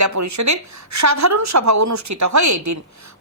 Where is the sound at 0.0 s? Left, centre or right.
Right.